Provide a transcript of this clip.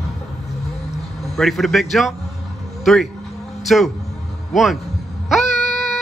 Ready for the big jump? 3, 2, 1. Ah!